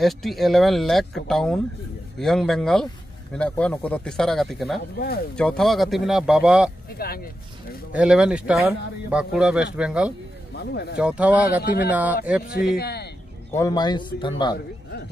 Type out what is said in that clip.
ST 11 lake town young Bengal मेना कोआ, नुकु दो तेसारा गाती कना। चौथावा गाती मेना बाबा 11 स्टार बांकुड़ा वेस्ट बंगाल। चौथावा गाती मेना FC coal mines Dhanbad.